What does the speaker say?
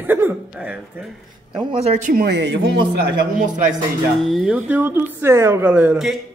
É umas artimanhas aí. Eu vou mostrar, já vou mostrar isso aí já. Meu Deus do céu, galera.